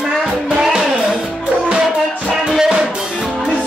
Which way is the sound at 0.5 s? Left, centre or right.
Centre.